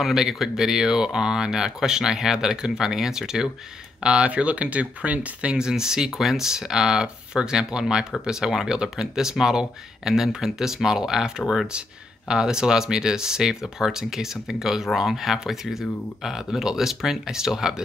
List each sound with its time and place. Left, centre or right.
0.0 s speech: centre; by 5.6 s right
5.6 s speech: centre